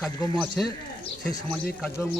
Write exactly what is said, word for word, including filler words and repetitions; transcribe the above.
কাজকর্ম আছে, সেই সামাজিক কাজকর্ম।